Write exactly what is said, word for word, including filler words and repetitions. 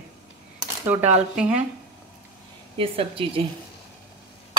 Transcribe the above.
तो डालते हैं ये सब चीज़ें।